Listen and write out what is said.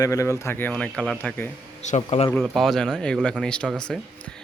Available থাকে, অনেক colour থাকে, সব কালারগুলো পাওয়া যায় না, এগুলো এখন স্টক আছে।